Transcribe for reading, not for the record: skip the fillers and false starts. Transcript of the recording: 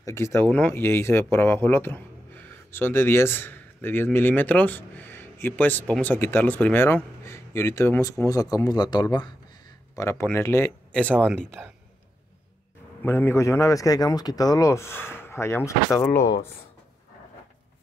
Aquí está uno y ahí se ve por abajo el otro. Son de 10 milímetros. Y pues vamos a quitarlos primero. Y ahorita vemos cómo sacamos la tolva para ponerle esa bandita. Bueno amigos, ya una vez que hayamos quitado los